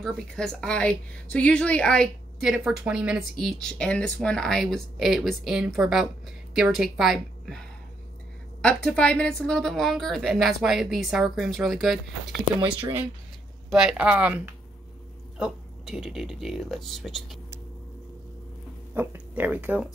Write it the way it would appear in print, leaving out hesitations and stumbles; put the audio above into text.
Because so usually I did it for 20 minutes each, and this one it was in for about, give or take, up to 5 minutes, a little bit longer, and that's why the sour cream is really good to keep the moisture in. But, oh, let's switch. Oh, there we go.